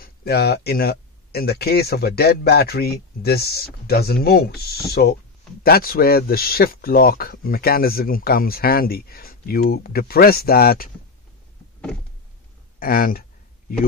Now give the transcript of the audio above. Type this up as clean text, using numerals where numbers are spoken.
In the case of a dead battery, this doesn't move. So that's where the Shiftlock mechanism comes handy. You depress that and you